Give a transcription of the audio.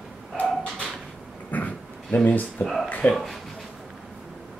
That means the cat.